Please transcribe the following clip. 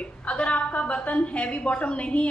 अगर आपका बर्तन हैवी बॉटम नहीं